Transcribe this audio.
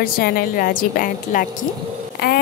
Channel Rajib and Lucky.